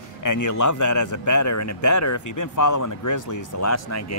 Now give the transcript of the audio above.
And you love that as a bettor. And a bettor, if you've been following the Grizzlies the last 9 games,